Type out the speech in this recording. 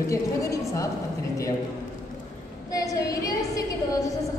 이렇게 퇴근 인사 부탁드릴게요. 네, 저희 1위 할 수 있게 도와주셔서.